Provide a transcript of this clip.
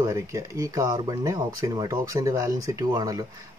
വരയ്ക്കുക. ഈ കാർബണിനെ ഓക്സിജനുമായിട്ട്, ഓക്സിജന്റെ വാലൻസി 2 ആണല്ലോ.